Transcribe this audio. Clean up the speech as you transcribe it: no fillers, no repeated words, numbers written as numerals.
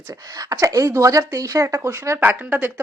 আচ্ছা, এই 2023-এর একটা কোশ্চেনের প্যাটার্নটা দেখতে।